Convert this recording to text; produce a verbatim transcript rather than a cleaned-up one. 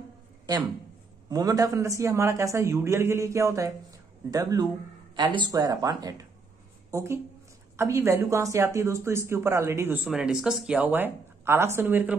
M. Moment of inertia हमारा कैसा है, यूडीएल के लिए क्या होता है, W L square upon eight. Okay, अब ये वैल्यू कहां से आती है दोस्तों, इसके ऊपर ऑलरेडी दोस्तों मैंने डिस्कस किया हुआ है, अलग से न्यूमेरिकल।